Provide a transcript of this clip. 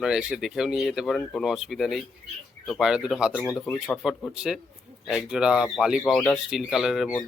আপনারা এসে দেখেও নিয়ে যেতে পারেন, কোনো অসুবিধা নেই। তো পায়রা দুটো হাতের মধ্যে খুবই ছটফট করছে। একজোড়া বালি পাউডার স্টিল কালারের মধ্যে।